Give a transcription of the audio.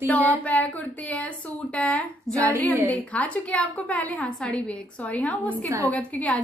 Top है, कुर्ती है, suit है, ज्वेलरी हम दिखा चुके हैं आपको पहले। हाँ साड़ी भी एक, सॉरी हाँ वो स्किप हो गया क्योंकि आज।